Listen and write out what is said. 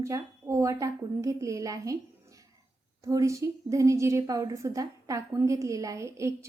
ओवा टाकून घेतलेला आहे. थोडीशी धने जिरे पावडरसुद्धा टाकून घेतलेला आहे. एक.